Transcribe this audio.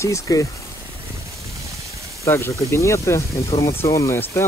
Российской. Также кабинеты, информационные стенды.